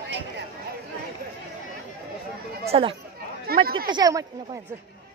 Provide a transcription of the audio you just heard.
चला, मटकी कशी आहे? मटकी नको यायचं.